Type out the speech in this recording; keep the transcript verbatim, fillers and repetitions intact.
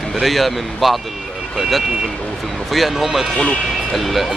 اسكندرية من بعض القيادات وفي المنوفية ان هم يدخلوا.